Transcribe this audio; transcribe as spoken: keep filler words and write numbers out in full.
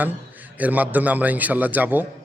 এর মাধ্যমে আমরা ইনশাল্লাহ যাব।